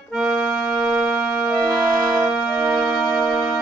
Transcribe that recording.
(no speech)